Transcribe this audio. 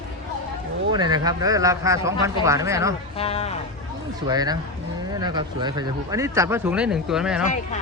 โอ้เนี่ยนะครับแล้วราคา 2,000 กว่าบาทนะแม่เนาะ ค่ะ สวยนะนี่นะครับสวยไฟจะพูอันนี้จัดผ้าถุงได้หนึ่งตัวนะแม่เนาะ ใช่ค่ะ